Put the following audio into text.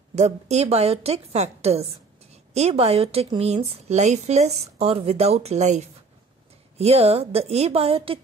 The abiotic factors. Abiotic means lifeless or without life. Here, the abiotic